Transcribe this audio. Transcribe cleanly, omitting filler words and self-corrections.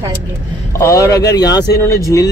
और अगर यहाँ से इन्होंने झील।